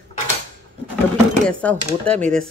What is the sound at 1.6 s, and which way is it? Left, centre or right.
Speech, centre.